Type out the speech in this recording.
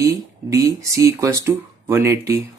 EDC equals to 180.